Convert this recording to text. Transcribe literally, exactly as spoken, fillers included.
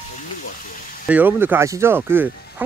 없는 것 같아요. 네, 여러분들 그 아시죠? 그.